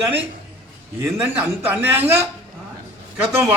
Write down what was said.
కానీ ఏందంటే అంత అన్యాయంగా గతం.